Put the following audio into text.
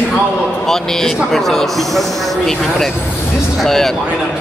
Onic versus AP Bren. So, ayan.